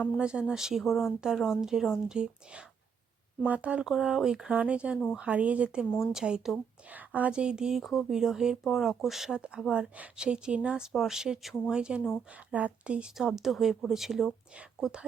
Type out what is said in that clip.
না জানা শিহরণ তার রন্ধ্রে রন্ধ্রে। মাতাল করা ওই ঘ্রাণে যেন হারিয়ে যেতে মন চাইত। আজ এই দীর্ঘ বিরহের পর অকস্মাৎ আবার সেই চেনা স্পর্শের ছোঁয়ায় যেন রাত্রি স্তব্ধ হয়ে পড়েছিল। কোথায়।